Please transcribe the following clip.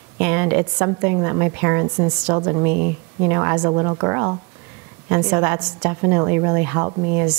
And it's something that my parents instilled in me, you know, as a little girl. And so that's definitely really helped me is